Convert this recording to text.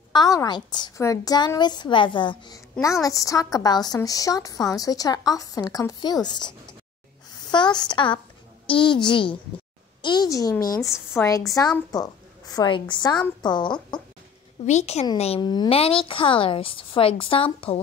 Alright, we're done with weather. Now let's talk about some short forms which are often confused. First up, e.g. E.g. means for example. For example, we can name many colors. For example,